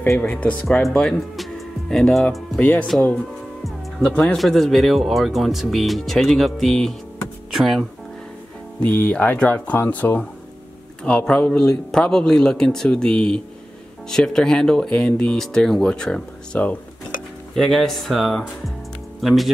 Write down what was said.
Favor, hit the subscribe button. And but yeah, so the plans for this video are going to be changing up the trim, the iDrive console. I'll probably look into the shifter handle and the steering wheel trim. So yeah guys, let me